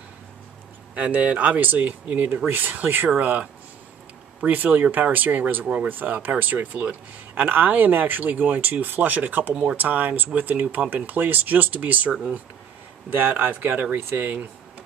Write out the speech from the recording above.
And then obviously you need to refill your power steering reservoir with power steering fluid. And I am actually going to flush it a couple more times with the new pump in place just to be certain that I've got everything.